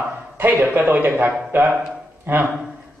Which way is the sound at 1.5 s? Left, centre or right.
Right.